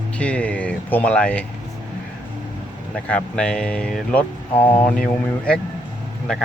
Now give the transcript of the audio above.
ที่พวงมาลัย นะครับใน รถ All New Mu X นะค